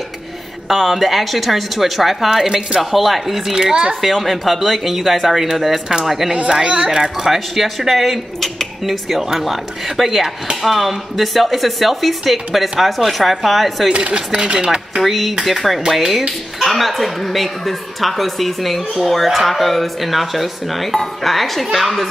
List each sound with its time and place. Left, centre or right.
0.7 s a woman's voice: centre
3.5 s speech: right
4.0 s a woman's voice: centre
7.3 s a woman's voice: centre
13.9 s chopping: right
14.3 s speech: right
15.0 s a woman's voice: centre